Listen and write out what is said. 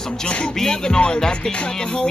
Some jumpy beat, you know, and that beat me and